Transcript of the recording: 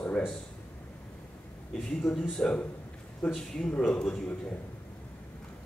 Arrest. If you could do so, which funeral would you attend?